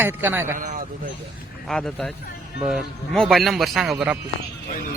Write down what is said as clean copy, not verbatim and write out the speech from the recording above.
आहेत का नाही का? आदत आहेत. बर, मोबाईल नंबर सांगा बरं आपला.